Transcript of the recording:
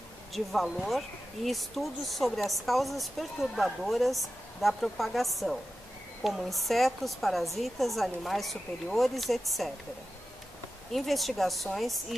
De valor e estudos sobre as causas perturbadoras da propagação, como insetos, parasitas, animais superiores, etc. Investigações e